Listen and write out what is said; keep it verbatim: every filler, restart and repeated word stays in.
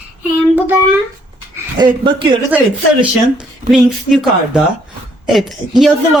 Hem bu da Evet, bakıyoruz. Evet, sarışın Winx yukarıda. Evet, yazı var.